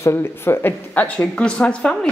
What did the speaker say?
For actually a good sized family.